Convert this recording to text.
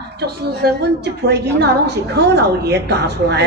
足师生，阮这批囡仔拢是靠老爷教出来。